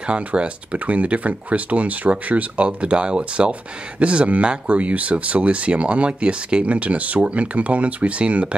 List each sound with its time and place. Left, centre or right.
0.0 s speech: right